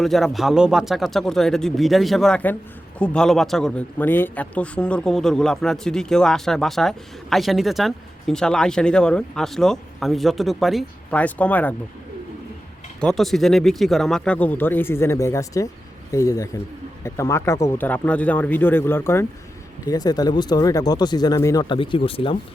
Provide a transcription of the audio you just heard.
যারা ভালো বাচ্চা কাচ্চা করতে হয়, এটা যদি বিডার হিসাবে রাখেন খুব ভালো বাচ্চা করবে। মানে এত সুন্দর কবুতরগুলো আপনারা যদি কেউ আসায় বাসায় আইসা নিতে চান, ইনশাল্লাহ আইসা নিতে পারবেন। আসলেও আমি যতটুকু পারি প্রাইস কমায় রাখবো। গত সিজনে বিক্রি করা মাকড়া কবুতর এই সিজনে ব্যাগ আসছে। এই যে দেখেন একটা মাকড়া কবুতর। আপনারা যদি আমার ভিডিও রেগুলার করেন, ঠিক আছে, তাহলে বুঝতে পারবেন এটা গত সিজনে আমি এই নটটা বিক্রি করছিলাম।